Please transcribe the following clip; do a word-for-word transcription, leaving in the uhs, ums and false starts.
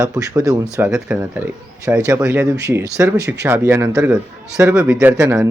पुष्प देऊन स्वागत करण्यात आले. शाळेच्या पहिल्या दिवशी सर्व शिक्षा अभियान अंतर्गत सर्व विद्यार्थ्यांना.